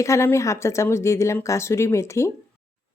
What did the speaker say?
এখানে আমি হাফ চা চামচ দিয়ে দিলাম কাসুরি মেথি।